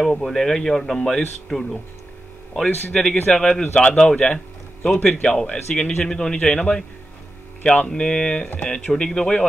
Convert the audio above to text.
वो बोलेगा your number is too low। और इसी तरीके से अगर ज़्यादा हो जाए तो फिर क्या हो, ऐसी कंडीशन भी तो होनी चाहिए ना भाई कि आपने छोटी की तो कोई।